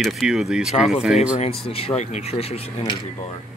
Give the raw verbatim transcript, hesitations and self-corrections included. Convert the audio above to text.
A few of these kind of things. Chocolate flavor, instant strike, nutritious energy bar.